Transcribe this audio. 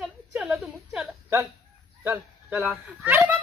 चला, चला तुम्ही, चला। चल, चल, चल, आ। अरे बाबा।